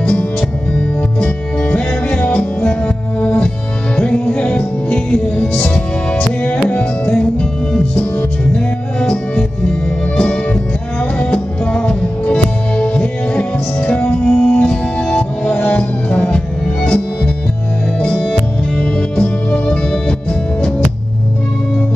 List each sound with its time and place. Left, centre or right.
0.0 s music: left
10.1 s music: left